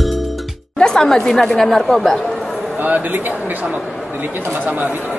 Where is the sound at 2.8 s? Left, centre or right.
Right.